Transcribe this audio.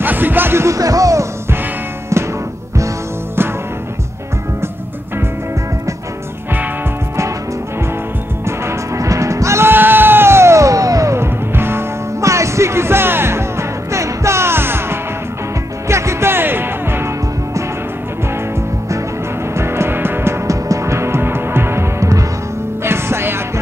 A cidade do terror. Alô! Mas se quiser tentar, o que é que tem? Essa é a